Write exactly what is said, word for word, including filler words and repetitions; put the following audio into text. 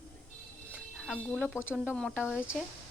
শাকগুলো প্রচণ্ড মোটা হয়েছে।